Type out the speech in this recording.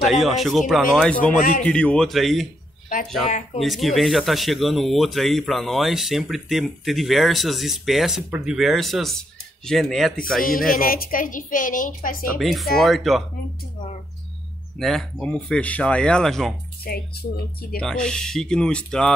Aí, ó, chegou pra nós, vamos adquirir outra aí. Já, mês que vem já tá chegando outra aí pra nós. Sempre ter diversas espécies para diversas genéticas aí, né, João? Genéticas diferentes pra sempre. Tá bem forte, ó. Muito bom. Né? Vamos fechar ela, João. Certinho aqui depois. Tá chique no estrado.